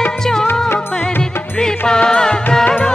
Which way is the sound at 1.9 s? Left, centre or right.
Centre.